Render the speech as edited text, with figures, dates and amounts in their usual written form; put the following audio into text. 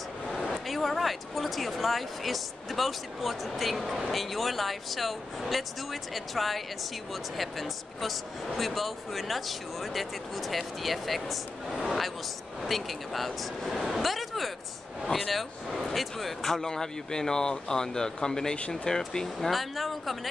And you are right, quality of life is the most important thing in your life. So let's do it and try and see what happens. Because we both were not sure that it would have the effect I was thinking about. But it worked, you know, it worked. How long have you been on the combination therapy now? I'm now on combination.